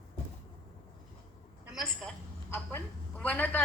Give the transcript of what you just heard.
नमस्कार, आपण वनता.